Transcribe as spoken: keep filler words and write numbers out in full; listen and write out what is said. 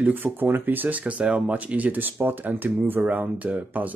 Look for corner pieces because they are much easier to spot and to move around the puzzle.